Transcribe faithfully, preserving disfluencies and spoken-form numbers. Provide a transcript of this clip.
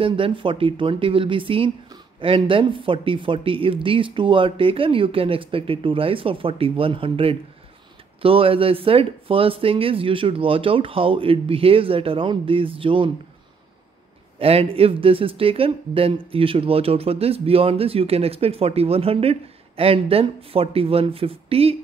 Then forty twenty will be seen, and then forty forty. If these two are taken, you can expect it to rise for forty-one hundred. So as I said, first thing is you should watch out how it behaves at around this zone. And if this is taken, then you should watch out for this. Beyond this, you can expect forty-one hundred and then forty-one fifty.